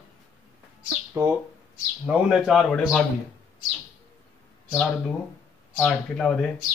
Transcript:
તો 9ને 4 વડે ભાગીએ, 4 દુ 8, કેટલા વધે?